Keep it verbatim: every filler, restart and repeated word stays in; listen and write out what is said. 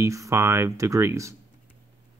Five degrees.